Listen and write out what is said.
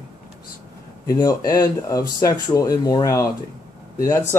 You know, end of sexual immorality. That's